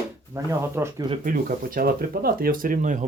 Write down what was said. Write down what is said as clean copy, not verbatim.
На нього трошки вже пилюка почала припадати, я все рівно його.